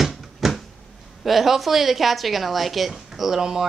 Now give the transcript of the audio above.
But hopefully the cats are going to like it a little more.